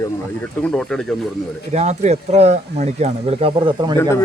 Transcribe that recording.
ഇരുട്ടും കൊണ്ട് ഓട്ടയടിക്കാന്ന് പറഞ്ഞ പോലെ. രാത്രി എത്ര മണിക്കാണ് വെളുക്കാപ്പുറത്ത് എത്ര മണിക്കാണ്?